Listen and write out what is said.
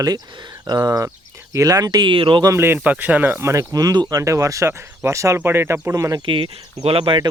ఎలాంటి రోగం లేని పక్షాన మనకు ముందు అంటే వర్షాలు పడేటప్పుడు మనకి గొల బయట.